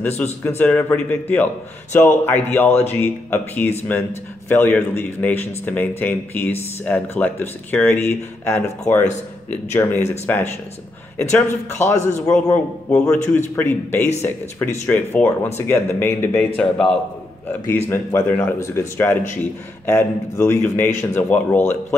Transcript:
This was considered a pretty big deal. So ideology, appeasement, failure of the League of Nations to maintain peace and collective security, and of course, Germany's expansionism. In terms of causes, World War II is pretty basic. It's pretty straightforward. Once again, the main debates are about appeasement, whether or not it was a good strategy, and the League of Nations and what role it played.